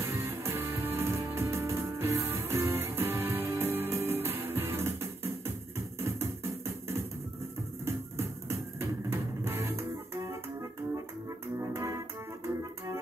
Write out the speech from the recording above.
(no speech)